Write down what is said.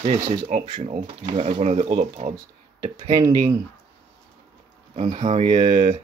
This is optional. You can do it as one of the other pods, depending on how your